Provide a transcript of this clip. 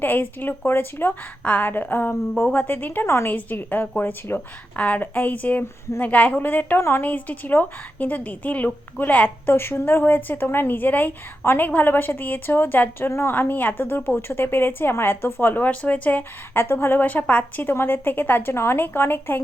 HD look করেছিল, আর বৌভাতের দিনটা নন HD করেছিল। আর এই যে গায়ে হলুদেরটাও নন এইচডি ছিল, কিন্তু দিদির লুকগুলো এত সুন্দর হয়েছে, তোমরা নিজেরাই অনেক ভালোবাসা দিয়েছো, যার জন্য আমি এত দূর পৌঁছতে পেরেছি, আমার এত ফলোয়ার্স হয়েছে, এত ভালোবাসা পাচ্ছি তোমাদের থেকে, তার জন্য অনেক অনেক thank.